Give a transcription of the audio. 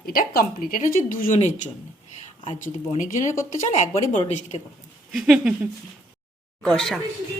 এটা কমপ্লিট। এটা হচ্ছে দুজনের জন্য। আর যদি অনেকজনের করতে চান, একবারে বড় ডেচকিতে করবেন। কষা।